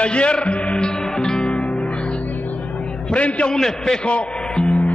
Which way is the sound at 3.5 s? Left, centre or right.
Centre.